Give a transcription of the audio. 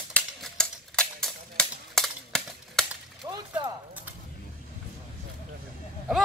Punta!